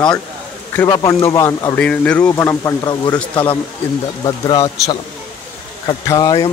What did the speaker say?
நாள் கிருப பண்ணுவான் அப்படின்னு நிரூபணம் பண்ணுற ஒரு ஸ்தலம் இந்த பத்ராச்சலம். கட்டாயம்.